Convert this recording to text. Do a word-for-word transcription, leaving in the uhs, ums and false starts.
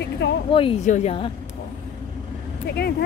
Oh iya ya. Cek kene.